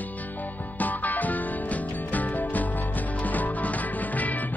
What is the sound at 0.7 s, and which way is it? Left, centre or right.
Music, left.